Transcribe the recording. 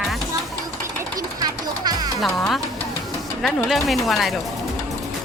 น้องฟิวกินไอติมผัดอยู่ค่ะ หรอ แล้วหนูเลือกเมนูอะไรลูก?